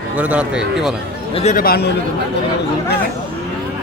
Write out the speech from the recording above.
গরু ধরার থেকে কি বলেন? এই যে এটা 52 হলে।